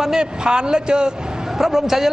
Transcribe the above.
เนตรผ่านแล้วเจอพระบรมฉายา